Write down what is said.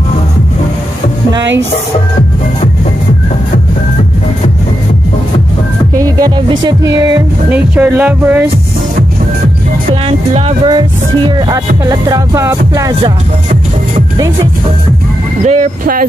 Nice. Okay, you gotta visit here, nature lovers, plant lovers, here at Calatrava Plaza. This is their plaza.